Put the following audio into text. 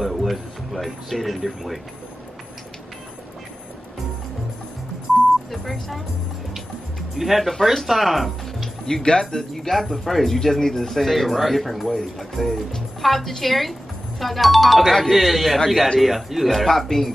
It was like say it in a different way. The first time? You had the first time. You got the phrase. You just need to say it in a different way. Like say it. Pop the cherry. So I got pop. Okay, yeah, you got it. Yeah, you got it. Popping.